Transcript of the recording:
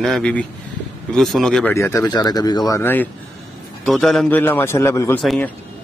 ना अभी भी, क्योंकि सुनो के बैठ जाता है बेचारा कभी कभार ना। ये तोता अल्हम्दुलिल्लाह माशाल्लाह बिल्कुल सही है।